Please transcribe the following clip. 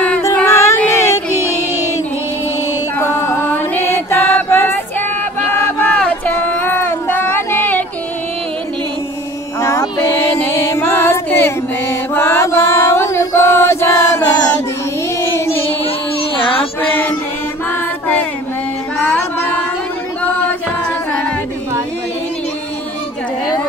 चंद्रमा ने कीनी, कौन तपस्या बाबा चंदन कीनी। अपने मस्तिष्क में बाबा उनको जगह दीनी, अपने माथे में बाबा उनको जगह दीनी। जय।